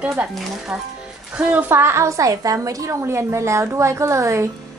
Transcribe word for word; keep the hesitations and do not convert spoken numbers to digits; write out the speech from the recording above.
เกอร์แบบนี้นะคะ คือฟ้าเอาใส่แฟ้มไว้ที่โรงเรียนไปแล้วด้วยก็เลย